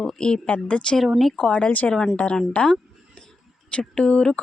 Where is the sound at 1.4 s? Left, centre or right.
Centre.